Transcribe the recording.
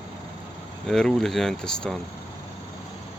Руль, гляньте стан.